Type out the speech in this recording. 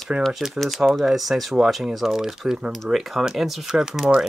That's pretty much it for this haul, guys. Thanks for watching. As always, please remember to rate, comment, and subscribe for more.